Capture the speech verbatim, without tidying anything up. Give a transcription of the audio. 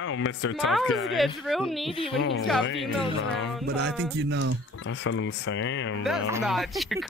Mister Tough Guy. Miles gets real needy when he's got females around. But I think you know. That's what I'm saying, bro. That's not true.